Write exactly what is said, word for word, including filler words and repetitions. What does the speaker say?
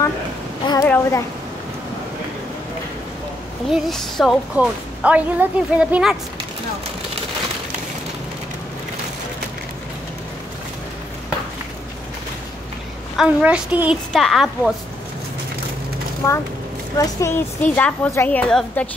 I have it over there. It is so cold. Are you looking for the peanuts? No. Um, Rusty eats the apples. Mom, Rusty eats these apples right here of the.